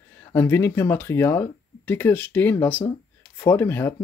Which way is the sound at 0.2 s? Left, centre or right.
Centre.